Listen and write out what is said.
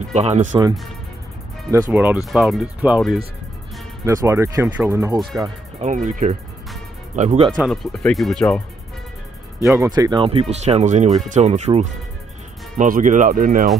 Behind the sun. That's what all this cloud is. That's why they're chemtrailing the whole sky. I don't really care. Like, who got time to fake it with y'all? Y'all gonna take down people's channels anyway for telling the truth. Might as well get it out there now.